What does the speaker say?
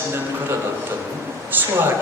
년 걸어놨던 수학.